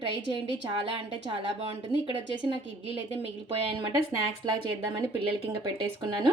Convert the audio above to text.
Try చేయండి, చాలా అంటే చాలా బాగుంటుంది. ఇక్కడ వచ్చేసి నాకు ఇడ్లీలు అయితే మిగిలిపోయాయి అనమాట. స్నాక్స్ లాగా చేద్దామని పిల్లలకి ఇంకా పెట్టేసుకున్నాను.